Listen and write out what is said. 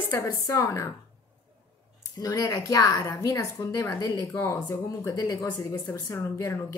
Questa persona non era chiara, vi nascondeva delle cose o comunque delle cose di questa persona non vi erano chiare.